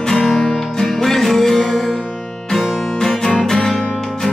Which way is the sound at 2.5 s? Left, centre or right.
Centre.